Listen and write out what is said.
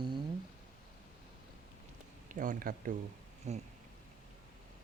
ขี้อ้อนครับดู